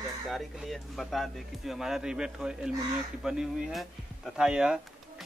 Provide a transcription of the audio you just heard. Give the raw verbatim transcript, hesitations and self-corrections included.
जानकारी के लिए हम बता दें कि जो हमारा रिवेट हो एल्युमिनियम की बनी हुई है तथा यह।